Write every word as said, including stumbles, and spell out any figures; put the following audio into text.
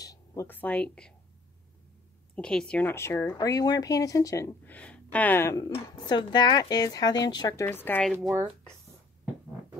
Looks like, in case you're not sure or you weren't paying attention. Um, so that is how the instructor's guide works.